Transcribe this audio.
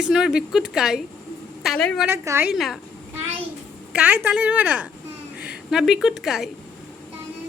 কৃষ্ণ বিকুট খাই, তালের বড়া খাই না? খাই তালের বড়া না বিকুট খাই?